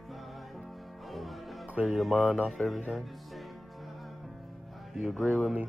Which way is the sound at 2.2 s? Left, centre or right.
Centre.